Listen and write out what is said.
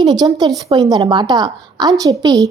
నిజం తెలిసిపోయిందనమాట అని చెప్పి.